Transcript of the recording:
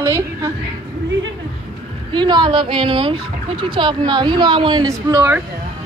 You know I love animals. What you talking about? You know I want to explore.